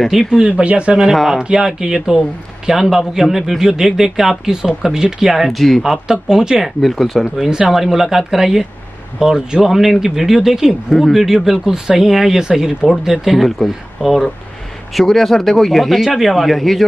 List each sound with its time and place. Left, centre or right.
0.3 s speech: right
1.1 s speech: centre
1.4 s speech: centre
5.9 s speech: centre
6.6 s speech: centre
7.3 s speech: centre
10.9 s speech: centre
11.2 s speech: centre
15.0 s speech: centre